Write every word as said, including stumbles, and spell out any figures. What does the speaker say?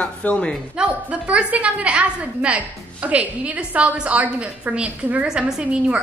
Not filming. No, the first thing I'm gonna ask, like, Meg, okay, you need to solve this argument for me, because we're gonna, I'm gonna say me and you are